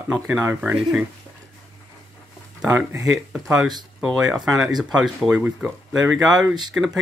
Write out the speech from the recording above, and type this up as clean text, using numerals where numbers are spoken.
Knocking over anything. Don't hit the post boy. I found out he's a post boy. We've got, there we go. She's going to pick.